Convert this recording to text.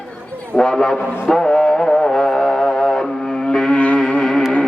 ওয়ালাদ-দাল্লিন।